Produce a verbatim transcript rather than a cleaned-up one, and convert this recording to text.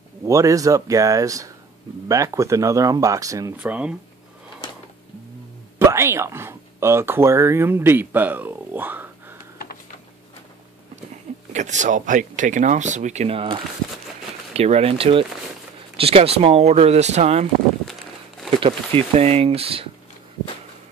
What is up, guys? Back with another unboxing from BAM! Aquarium Depot. Got this all taken off so we can uh, get right into it. Just got a small order this time. Picked up a few things.